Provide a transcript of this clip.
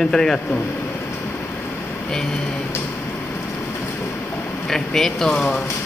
Entregas tú? Respeto.